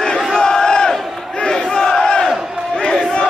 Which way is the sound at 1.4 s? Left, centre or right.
Left.